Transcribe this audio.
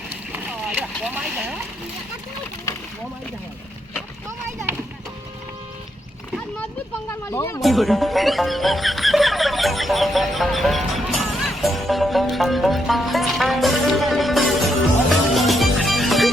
અરે, કોમ આવી જાય હો. કોમ આવી જાય. કોમ આવી જાય. આજ મજબૂત ભંગાર મળી બહુ ગયા.